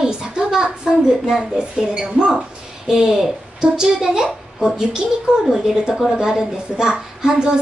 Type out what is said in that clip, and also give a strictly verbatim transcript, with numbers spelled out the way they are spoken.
い酒場ソングなんですけれども、えー、途中でね、こう雪見コールを入れるところがあるんですが、半蔵。